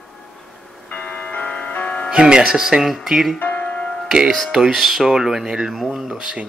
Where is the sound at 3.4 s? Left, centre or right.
Left.